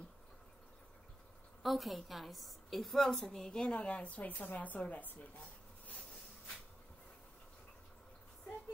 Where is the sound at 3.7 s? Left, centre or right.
Left.